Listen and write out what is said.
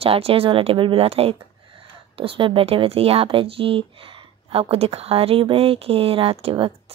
4 chairs वाला table मिला था एक, तो उसमें बैठे हुए थे। यहाँ पे जी आपको दिखा रही हूँ मैं कि रात के वक्त।